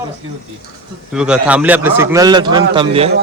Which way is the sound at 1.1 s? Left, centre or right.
Centre.